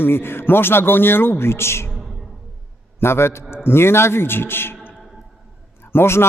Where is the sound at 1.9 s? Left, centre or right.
Centre.